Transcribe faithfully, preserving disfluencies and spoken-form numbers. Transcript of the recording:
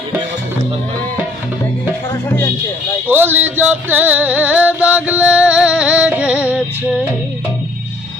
কলিজাতে দাগ লেগেছে।